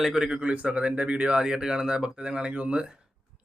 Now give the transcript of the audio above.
ഒരിക്കൽ കൂടി സ്വാഗതം. എന്റെ വീഡിയോ ആദ്യമായിട്ട് കാണുന്ന ഭക്തജനങ്ങളാണെങ്കിൽ ഒന്ന്